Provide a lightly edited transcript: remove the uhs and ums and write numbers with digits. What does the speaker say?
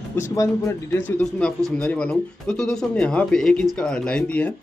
उसके बाद में पूरा डिटेल्स से दोस्तों मैं आपको समझाने वाला हूँ। दोस्तों हमने यहाँ पे 1 इंच का लाइन दिया है।